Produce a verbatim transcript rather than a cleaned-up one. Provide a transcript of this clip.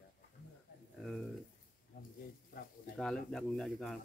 អឺកាលដឹងណាកាល។